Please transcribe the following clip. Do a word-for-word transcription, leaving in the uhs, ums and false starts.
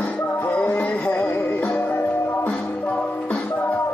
Hey, hey.